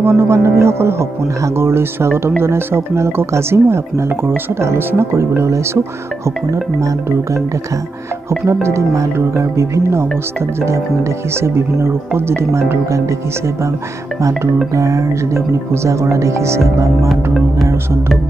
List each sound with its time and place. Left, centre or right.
0.0 s speech: right
8.6 s speech: right
11.3 s speech: right
14.7 s speech: right
17.1 s music: centre